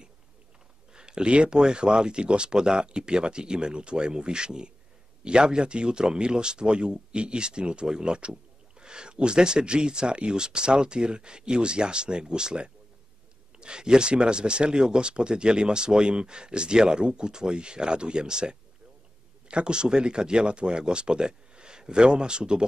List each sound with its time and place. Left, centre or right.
0.9 s speech: right